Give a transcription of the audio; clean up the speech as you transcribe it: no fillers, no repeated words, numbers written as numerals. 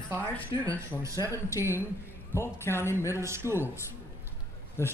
Five students from 17 Polk County middle schools. The